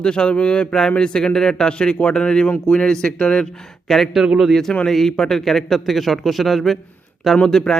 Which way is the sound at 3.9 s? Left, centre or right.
Centre.